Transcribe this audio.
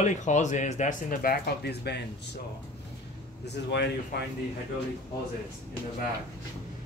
Hydraulic hoses, that's in the back of this bench. So this is where you find the hydraulic hoses in the back.